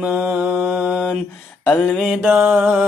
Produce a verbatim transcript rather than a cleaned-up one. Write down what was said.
Alvida.